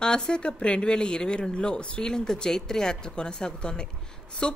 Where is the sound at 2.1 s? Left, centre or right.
Centre.